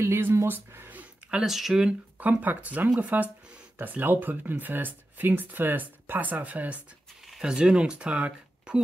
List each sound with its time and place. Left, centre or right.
0.0 s speech: right
1.4 s speech: centre
2.1 s speech: right
7.2 s speech: centre